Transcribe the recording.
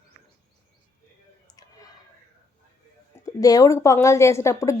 దేవుడికి పొంగల్ చేసేటప్పుడు.